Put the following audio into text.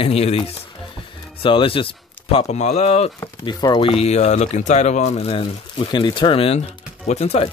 Any of these. So let's just pop them all out before we look inside of them, and then we can determine what's inside.